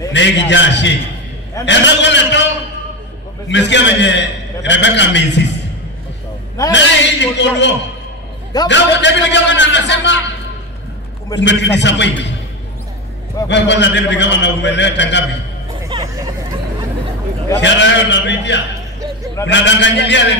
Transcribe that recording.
Na hii kijaa. Endagoleto, umesikia venye Rebecca ameinsist. Naye hii ni Kolwo. Deputy Governor anasema umetudisappoint. Wewe kwanza Deputy Governor umeleta ngapi? Si hata wewe utatuitia. Unadanganyilia.